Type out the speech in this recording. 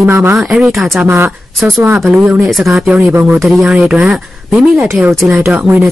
ဒီမှာမှအဲ့ဒီခါကျမှစောစောကဘလူးယုံနဲ့စကားပြောနေပုံကိုတတိယတဲ့အတွက်မိမိလက်ထဲကိုကြည့်လိုက်တော့ငွေ